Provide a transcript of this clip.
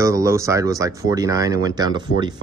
The low side was like 49 and went down to 45.